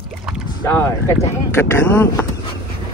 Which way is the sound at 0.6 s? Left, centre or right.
Centre.